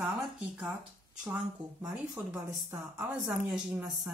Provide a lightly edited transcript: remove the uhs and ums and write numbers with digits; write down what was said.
Stále týkat článku Malý fotbalista, ale zaměříme se.